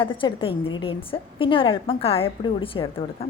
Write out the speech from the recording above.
ചതച്ചെടുത്ത ingredients, പിന്നെ ഒരല്പം കായപ്പൊടി കൂടി ചേർത്ത് കൊടുക്കാം.